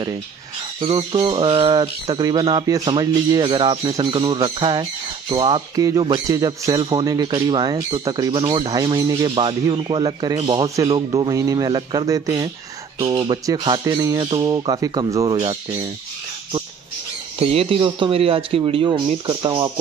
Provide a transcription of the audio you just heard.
करें। तो दोस्तों तकरीबन आप ये समझ लीजिए, अगर आपने सन कनूर रखा है तो आपके जो बच्चे जब सेल्फ होने के करीब आएँ तो तकरीबन वो 2.5 महीने के बाद ही उनको अलग करें। बहुत से लोग 2 महीने में अलग कर देते हैं, तो बच्चे खाते नहीं हैं तो वो काफ़ी कमज़ोर हो जाते हैं। तो ये थी दोस्तों मेरी आज की वीडियो। उम्मीद करता हूँ आपको।